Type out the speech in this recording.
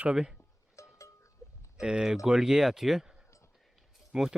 Bir gölgeye atıyor.